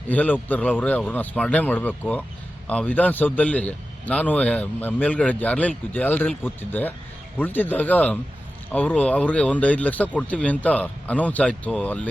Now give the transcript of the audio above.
ಇಹಲೋಕದಲ್ಲವರೇ, ಅವ್ರನ್ನ ಸ್ಮರಣೆ ಮಾಡಬೇಕು. ಆ ವಿಧಾನಸೌಧದಲ್ಲಿ ನಾನು ಮೇಲ್ಗಡೆ ಗ್ಯಾಲರಿಲಿ ಕೂತಿದ್ದೆ. ಕುಳಿತಿದ್ದಾಗ ಅವರು ಅವ್ರಿಗೆ ಒಂದು 5 ಲಕ್ಷ ಕೊಡ್ತೀವಿ ಅಂತ ಅನೌನ್ಸ್ ಆಯಿತು ಅಲ್ಲಿ.